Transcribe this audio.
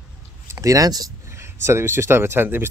The announcer said it was just over 10. It was